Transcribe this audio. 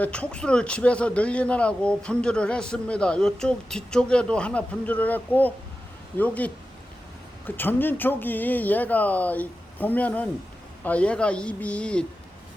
촉수를 집에서 늘리느라고 분주를 했습니다. 요쪽 뒤쪽에도 하나 분주를 했고, 여기 그 전진촉이 얘가 보면은 얘가 잎이